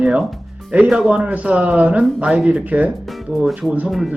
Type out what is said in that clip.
A라고 하는 회사는 나에게 이렇게 또 좋은 선물도